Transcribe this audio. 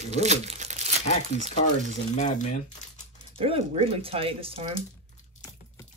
Whoever packed these cards is a madman. They're like weirdly tight this time.